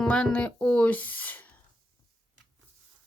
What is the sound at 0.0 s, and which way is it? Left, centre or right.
Speech, centre.